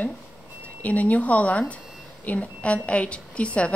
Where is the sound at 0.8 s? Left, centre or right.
Left.